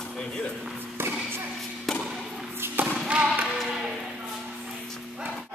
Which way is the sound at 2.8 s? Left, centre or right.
Right.